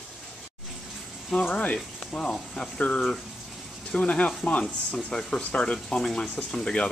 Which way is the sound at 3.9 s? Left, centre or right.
Left.